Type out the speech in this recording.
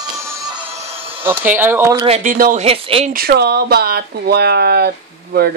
Okay, I already know his intro, but what were